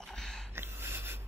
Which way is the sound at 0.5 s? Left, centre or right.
Right.